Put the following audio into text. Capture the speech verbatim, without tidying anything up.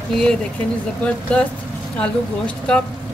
ये देखें जी, ज़बरदस्त आलू गोश्त का।